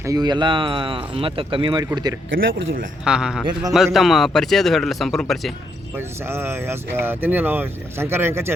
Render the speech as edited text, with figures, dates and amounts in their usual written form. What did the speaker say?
ಇವು ಎಲ್ಲ ಮತ್ತು ಕಮ್ಮಿ ಮಾಡಿ ಕೊಡ್ತೀರಿ? ಕಮ್ಮಿ ಕೊಡ್ತೀವಲ್ಲ. ಹಾಂ ಹಾಂ ಹಾಂ ರೇಟ್ ಬಂದ್ರೆ. ಮತ್ತು ತಮ್ಮ ಪರಿಚಯ ಅದು ಹೇಳ್ರಲ್ಲ, ಸಂಪೂರ್ಣ ಪರಿಚಯ. ತಿನ್ನಿ ನಾವು ಶಂಕರ ವೆಂಕಟ.